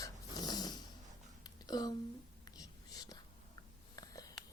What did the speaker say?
İşte.